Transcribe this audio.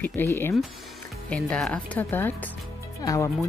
a.m. And after that, our morning.